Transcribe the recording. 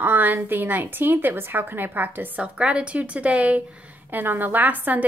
On the 19th, it was how can I practice self-gratitude today? And on the last Sunday